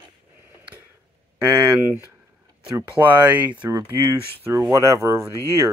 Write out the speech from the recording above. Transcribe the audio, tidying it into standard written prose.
And through play, through abuse, through whatever over the years,